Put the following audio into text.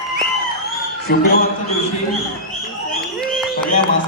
शुक्रवारच्या दिवशी सगळ्या.